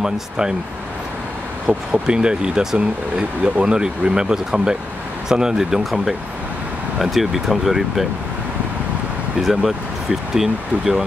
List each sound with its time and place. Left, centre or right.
0.0 s speech: centre
1.7 s speech: right
2.0 s speech: centre
9.4 s speech: centre